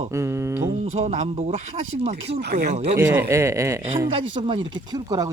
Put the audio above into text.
동서남북으로 하나씩만 키울 거예요. 여기서 한 가지씩만 이렇게 키울 거라고.